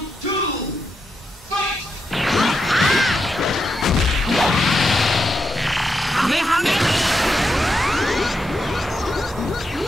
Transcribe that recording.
Two, fight! ハメハメ。